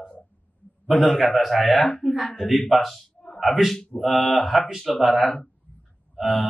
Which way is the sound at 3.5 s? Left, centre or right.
Centre.